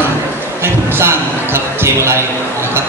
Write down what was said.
ให้ผมสร้างครับเทวาลัยนะครับ